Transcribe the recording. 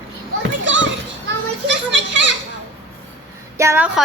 Oh my God! That's my cat! เดี๋ยวเราขอ